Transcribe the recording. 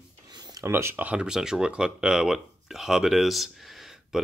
I'm not 100% sure what hub it is, but